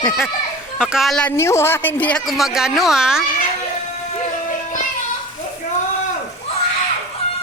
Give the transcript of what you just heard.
Akala niyo ha, hindi ako magano ha.